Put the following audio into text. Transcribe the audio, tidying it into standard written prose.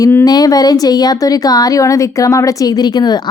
ഇന്നേ വരെ ചെയ്യാത്തൊരു കാര്യമാണ് വിക്രം അവിടെ ചെയ്തിരിക്കുന്നത്.